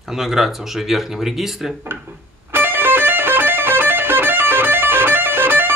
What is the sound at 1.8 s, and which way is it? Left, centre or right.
Music, right.